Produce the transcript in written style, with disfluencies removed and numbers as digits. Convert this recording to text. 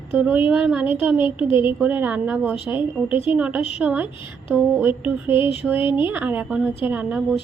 তো রবিবার মানে তো আমি একটু দেরি করে রান্না বসাই। উঠেছি 9টার সময়, তো একটু ফ্রেশ হয়ে নিয়ে আর এখন হচ্ছে রান্না বসিয়ে।